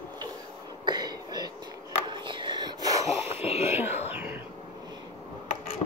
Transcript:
Okay.